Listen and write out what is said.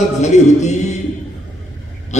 झाली होती.